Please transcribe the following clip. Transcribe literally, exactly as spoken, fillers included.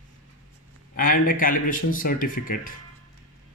and a calibration certificate.